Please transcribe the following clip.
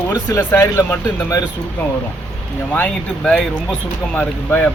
ஒரு சில சாரியில் மட்டும் இந்த மாதிரி சுருக்கம் வரும். நீங்கள் வாங்கிட்டு பாய் ரொம்ப சுருக்கமாக இருக்குது பாய்.